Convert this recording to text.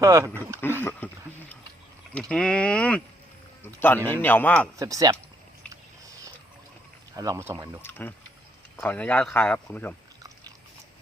อื้อหือ ตอนนี้เหนียวมาก แซ่บๆ ให้ลองผสมกันดู ขออนุญาตคายครับคุณผู้ชม